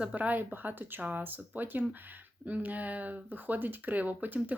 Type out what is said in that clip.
Забирає багато часу, потім виходить криво, потім ти.